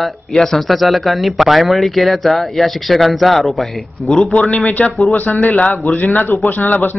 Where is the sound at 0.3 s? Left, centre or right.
Centre.